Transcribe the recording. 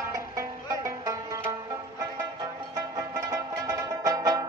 (no speech)